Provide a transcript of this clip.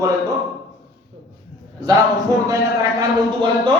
বলেন তো? যারা ওফর দেয় না তারা কার বন্ধু বলেন তো?